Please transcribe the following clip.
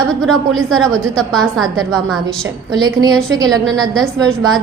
Salabatpura police દ્વારા વધુ તપાસ હાથ ધરવામાં આવી છે. ઉલ્લેખનીય છે કે લગ્નના 10 વર્ષ બાદ.